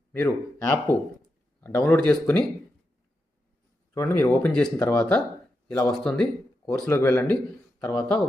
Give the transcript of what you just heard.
మీరు app download చేసుకుని చూడండి, మీరు ఓపెన్ చేసిన తర్వాత ఇలా వస్తుంది. కోర్సులోకి వెళ్ళండి. తర్వాత.